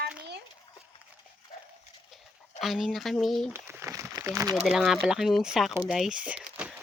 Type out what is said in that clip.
Ani na kami. Ayan, may dala nga pala kaming sako, guys.